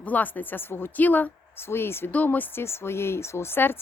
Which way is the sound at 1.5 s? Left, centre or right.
Left.